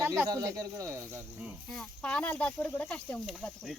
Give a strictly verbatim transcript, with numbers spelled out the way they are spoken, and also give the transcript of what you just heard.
పానాలు దక్కుడు కూడా కష్టం ఉండదు బతుకు.